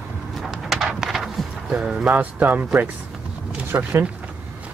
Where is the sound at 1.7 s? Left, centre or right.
Centre.